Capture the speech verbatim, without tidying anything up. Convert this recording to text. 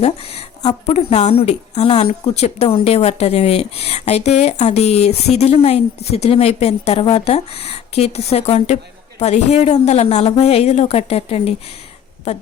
అప్పుడు నానుడి అలా అనుకు చెప్తూ ఉండేవారట. అయితే అది శిథిలమైన శిథిలమైపోయిన తర్వాత కీర్తిశకం అంటే పదిహేడు వందల నలభై ఐదులో కట్టారటండి.